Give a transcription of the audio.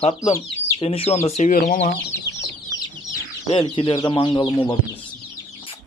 Tatlım, seni şu anda seviyorum ama belki ileride mangalım olabilirsin.